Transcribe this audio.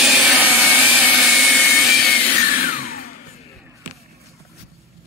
(no speech)